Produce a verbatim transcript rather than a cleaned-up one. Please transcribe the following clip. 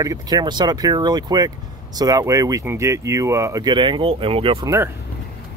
To get the camera set up here really quick so that way we can get you uh, a good angle, and we'll go from there.